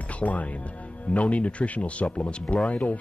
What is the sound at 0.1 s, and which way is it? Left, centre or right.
Speech, left.